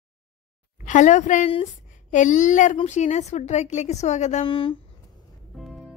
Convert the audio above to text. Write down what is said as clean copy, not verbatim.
Hello friends, എല്ലാവർക്കും Sheena's food ട്രാക്കിലേക്ക് സ്വാഗതം.